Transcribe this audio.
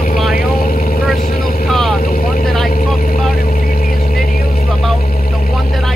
My own personal car, the one that I talked about in previous videos about the one that I